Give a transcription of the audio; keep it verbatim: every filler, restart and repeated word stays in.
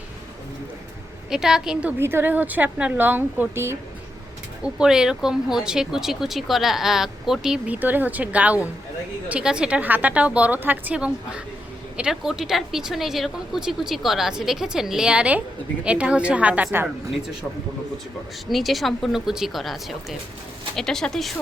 এটা কিন্তু ভিতরে হচ্ছে আপনার লং কোটি, উপরে এরকম হচ্ছে কুচি কুচি করা কোটি, ভিতরে হচ্ছে গাউন, ঠিক আছে। এটার হাতাটাও বড় থাকছে এবং এটার কোটিটার পিছনে যেরকম কুচি কুচি করা আছে, দেখেছেন লেয়ারে। এটা হচ্ছে হাতাটা, নিচে সম্পূর্ণ কুচি করা, নিচে সম্পূর্ণ কুচি করা আছে। ওকে, এটার সাথে।